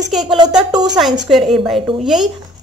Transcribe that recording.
किसके इक्वल होता है, 2 sine square A by 2। यही।